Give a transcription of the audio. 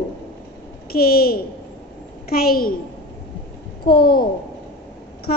K, கை, கோ.